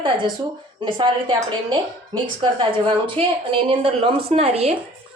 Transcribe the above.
જશું અને સારી રીતે આપણે એમને મિક્સ કરતા જવાનું છે અને એની અંદર લમ્સ ના રહીએ.